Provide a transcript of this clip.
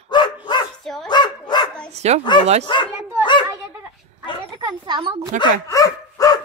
Все, Все, вылазь. А я до конца могу. Ну-ка.